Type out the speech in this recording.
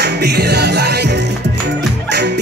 Beat it up like.